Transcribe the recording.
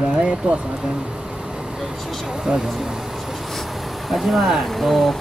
来住三间，住三间。啊，这摆路。